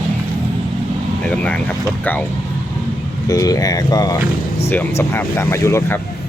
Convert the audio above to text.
ในตำนานครับรถเก่า คือแอร์ก็เสื่อมสภาพตามอายุรถครับ